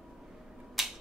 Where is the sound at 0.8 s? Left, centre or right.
Centre.